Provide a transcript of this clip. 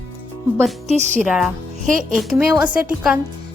32 शिराळा हे एकमेव असे ठिकाण.